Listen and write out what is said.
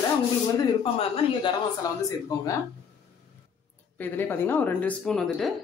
உங்களுக்கு வந்து விருப்பமாக இருந்தால் நீங்கள் கரம் மசாலா வந்து சேர்த்துக்கோங்க. இப்போ இதிலே பார்த்தீங்கன்னா ஒரு 2 ஸ்பூன் வந்துட்டு